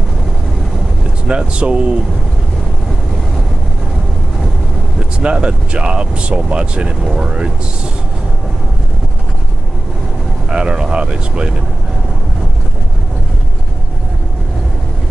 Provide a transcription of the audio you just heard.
It's not a job so much anymore. I don't know how to explain it.